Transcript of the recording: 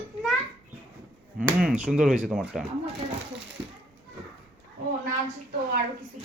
না। সুন্দর হয়েছে তোমারটা। আম্মু, এটা রাখো। ও নাচ তো আরো কিছু।